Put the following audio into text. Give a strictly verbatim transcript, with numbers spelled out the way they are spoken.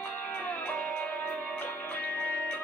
(no speech)